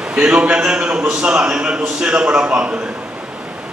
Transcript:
कई लोग कहते हैं मैंने गुस्सा ना आए, मैं गुस्से का बड़ा पागल है।